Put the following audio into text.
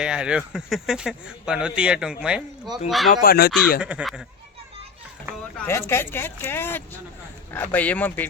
યાર, પનોતી હે ટૂંકમાં એમ. ટૂંકમાં પનોતી હે. Catch, catch, catch, catch. આ ભાઈ એમાં.